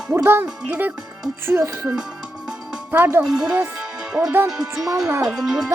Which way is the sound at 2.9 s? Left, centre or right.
Right.